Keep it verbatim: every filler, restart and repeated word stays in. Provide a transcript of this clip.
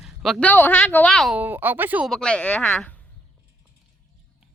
บักโดฮะก็ว่าออกไปสู่บักแหล่ฮะ.